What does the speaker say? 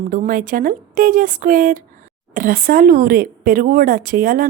To my channel Teja square. రసాలు ఊరే పెరుగు వడ చేయాల.